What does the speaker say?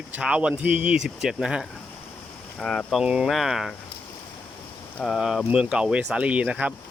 เช้าวันที่ 27 นะฮะ ตรงหน้า เมืองเก่าเวสาลีนะครับ